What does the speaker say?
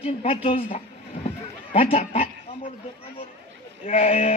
ཅིན་བ་ཙོ་ཟ་ད། བ་ཏ་བ། ཡ་ཡ།